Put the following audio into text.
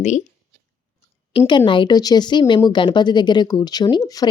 ఇంకా నైట్ వచ్చేసి మేము గణపతి దగ్గర కూర్చొని.